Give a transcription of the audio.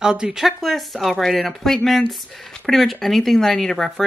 I'll do checklists, I'll write in appointments, pretty much anything that I need a reference.